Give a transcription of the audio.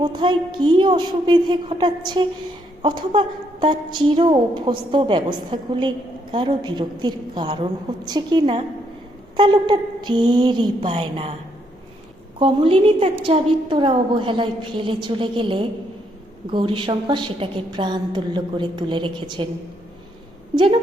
কোথায় কী অসুবিধে ঘটাচ্ছে অথবা তার চির অভ্যস্ত ব্যবস্থাগুলি কারো বিরক্তির কারণ হচ্ছে কি না, তা লোকটা টেরই পায় না। কমলিনী তার চাবির তোড়া অবহেলায় ফেলে চলে গেলে গৌরীশঙ্কর সেটাকে প্রাণতুল্য করে তুলে রেখেছেন, যেন।